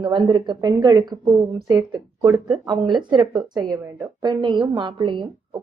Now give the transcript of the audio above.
வந்திருக்க பெண்களுக்கு பூவும் சேர்த்து கொடுத்து அவங்கள சிறப்பு செய்ய வேண்டும். பெண்ணையும் மாப்பிள்ளையும்.